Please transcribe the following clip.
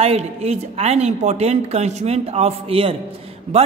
Is an important constituent of air, but